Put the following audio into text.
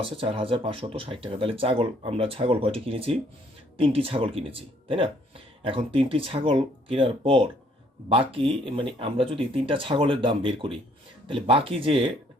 আছে 4560 টাকা। তাহলে আমরা ছাগল কয়টি কিনেছি? তিনটি ছাগল কিনেছি, তাই না? এখন তিনটি ছাগল কেনার পর বাকি, মানে আমরা যদি তিনটা ছাগলের দাম বের করি, তাহলে বাকি যে